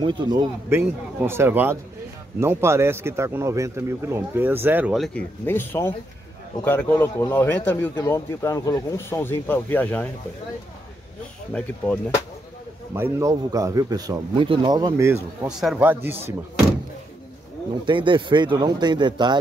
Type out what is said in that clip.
Muito novo, bem conservado. Não parece que tá com 90 mil quilômetros. É zero, olha aqui, nem som. O cara colocou 90 mil quilômetros e o cara não colocou um somzinho para viajar, hein, rapaz? Como é que pode, né? Mas novo o carro, viu, pessoal? Muito nova mesmo, conservadíssima. Não tem defeito, não tem detalhe.